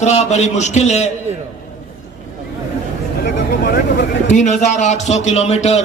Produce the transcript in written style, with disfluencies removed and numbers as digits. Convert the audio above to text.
बड़ी मुश्किल है। 3800 किलोमीटर।